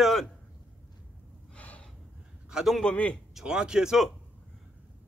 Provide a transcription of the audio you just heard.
가동 범위 정확히 해서.